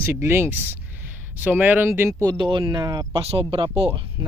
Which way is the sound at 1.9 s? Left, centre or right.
Right.